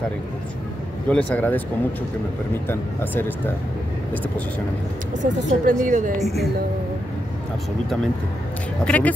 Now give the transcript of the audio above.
En curso. Yo les agradezco mucho que me permitan hacer este posicionamiento. O sea, ¿está sorprendido de lo...? Absolutamente. ¿Cree que